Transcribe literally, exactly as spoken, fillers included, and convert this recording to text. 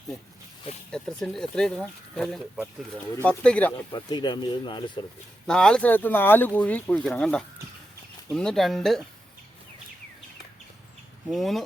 A- എത്ര saint എത്ര ഇടണം? പത്ത് ഗ്രാം ഒരു പത്ത് ഗ്രാം. പത്ത് ഗ്രാം ഇത് നാല് സ്ഥലത്ത്. നാല് സ്ഥലത്ത് നാല് കുഴി കുഴിക്കണം. കണ്ട, ഒന്ന്, രണ്ട്, മൂന്ന്.